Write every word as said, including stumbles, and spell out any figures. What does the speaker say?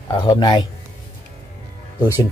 À, hôm nay tôi xin.